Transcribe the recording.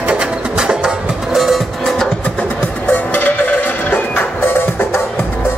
(no speech)